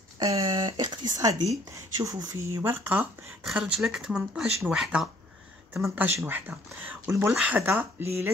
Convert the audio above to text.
اقتصادي. شوفوا في ورقة تخرج لك 18 وحده، 18 وحده. والملاحظه اللي.